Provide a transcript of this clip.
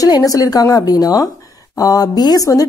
என்ன சொல்லியிருக்காங்க அப்படின்னா, பேஸ் வந்து